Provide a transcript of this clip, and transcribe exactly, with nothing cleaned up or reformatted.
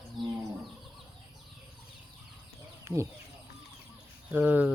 นี่ เออ